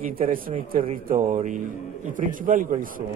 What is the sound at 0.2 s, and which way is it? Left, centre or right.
A man's voice, right.